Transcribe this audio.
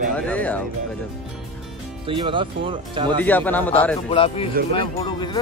अरे यार गजब। तो ये बताओ 4 मोदी जी आपका नाम बता रहे थे। बुढ़ापी में फोटो खींच रहे।